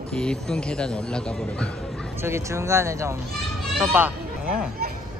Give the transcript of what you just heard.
이쁜 계단 올라가 보려고. 저기 중간에 좀 서봐.